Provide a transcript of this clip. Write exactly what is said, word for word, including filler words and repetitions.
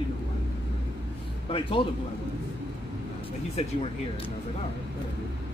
But I told him who I was. Uh, but he said you weren't here, and I was like, all right, whatever.